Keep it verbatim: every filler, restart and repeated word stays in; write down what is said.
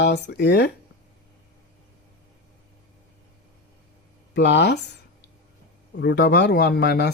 A plus root over one minus.